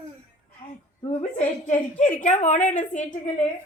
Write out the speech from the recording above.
രൂപി ശരിക്കും ഇരിക്കാൻ പോണേയുള്ളൂ സീറ്റിങ്ങില്.